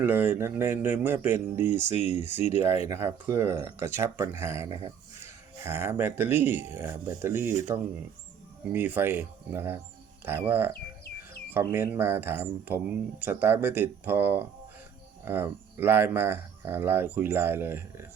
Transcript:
เลยในเมื่อเป็น DC CDI นะครับ เพื่อกระชับปัญหานะครับ หาแบตเตอรี่แบตเตอรี่ต้อง มีไฟนะครับ ถามว่า คอมเมนต์มาถามผมสตาร์ทไม่ติดพอ ไลน์มาไลน์คุยไลน์เลย